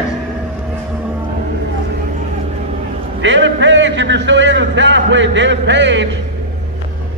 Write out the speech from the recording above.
David Page, if you're still here to the halfway, David Page.